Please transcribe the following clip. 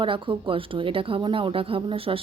করা খুব কষ্ট, এটা খাবো না ওটা খাবো না।